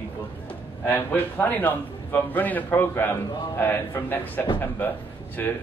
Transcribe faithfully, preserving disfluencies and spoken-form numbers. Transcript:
People. Um, we're planning on, on running a program uh, from next September to.